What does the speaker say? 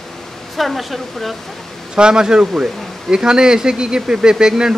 6 মাসের উপরে হচ্ছে। 6 মাসের উপরে। এখানে এসে কি কি প্রেগনেন্ট?